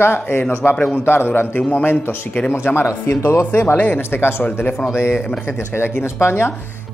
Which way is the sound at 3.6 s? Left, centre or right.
Left.